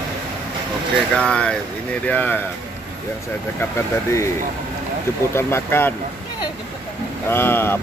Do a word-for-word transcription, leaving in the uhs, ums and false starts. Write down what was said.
Okey guys, ini dia yang saya cakapkan tadi. Jemputan makan. Ah.